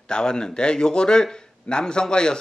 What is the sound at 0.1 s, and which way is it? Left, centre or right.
Speech, left.